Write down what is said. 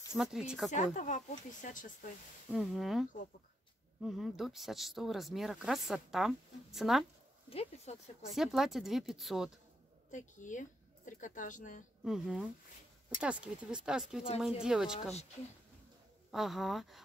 Смотрите, какой. 50 по 56. Угу. Хлопок. Угу. До 56 размера. Красота. Цена? 2500 все платья. Все платья 2500. Такие трикотажные. Угу. Вытаскивайте, вытаскивайте моим девочкам. Рубашки. Ага.